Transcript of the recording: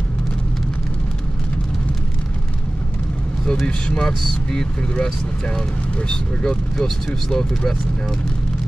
So these schmucks speed through the rest of the town, or goes too slow through the rest of the town.